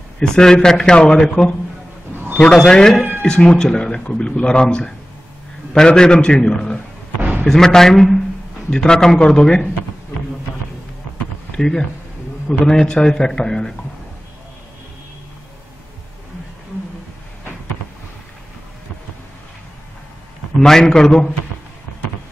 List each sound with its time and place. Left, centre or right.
0.2 s speech: centre
7.2 s a sound: right
7.4 s speech: centre
11.5 s speech: centre
20.5 s speech: centre